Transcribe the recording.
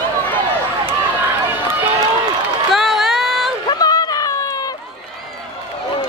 Go, Elle! Come on, Alex!